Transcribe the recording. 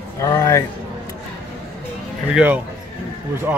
All right, here we go. Where's